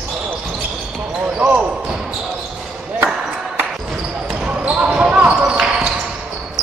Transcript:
Go!